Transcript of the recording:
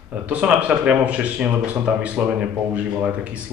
To som napísal priamo v češtine, lebo som tam vyslovene používal aj taký